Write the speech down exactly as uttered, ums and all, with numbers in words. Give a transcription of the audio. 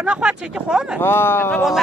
Xwe çeki xwe.